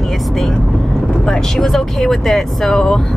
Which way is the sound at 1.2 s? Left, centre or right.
Centre.